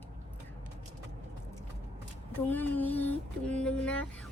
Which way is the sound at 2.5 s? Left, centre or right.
Centre.